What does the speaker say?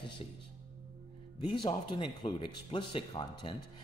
These often include explicit content.